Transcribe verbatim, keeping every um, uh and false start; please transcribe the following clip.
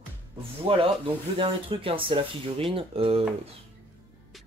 Voilà, donc le dernier truc, hein, c'est la figurine. Euh,